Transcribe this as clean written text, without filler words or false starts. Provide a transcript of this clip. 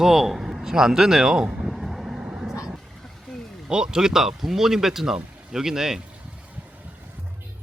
잘 안 되네요. 어, 저기 있다. 굿모닝 베트남. 여기네.